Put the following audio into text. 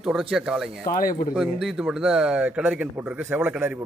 தொடர்ச்சியாக காளைங்க. காளையை போட்டுருக்கு. இந்த இது மட்டும்தான் கிடாரி கன்று போட்டிருக்கு, செவலை கிடாரி.